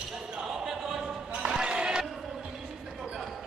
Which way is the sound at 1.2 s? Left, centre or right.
Right.